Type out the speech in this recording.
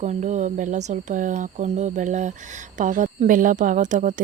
ಬೆಲ್ಲ ಸ್ವಲ್ಪ ಹಾಕ್ಕೊಂಡು ಬೆಲ್ಲ ಪಾಕ ತಗೋತೀವಿ.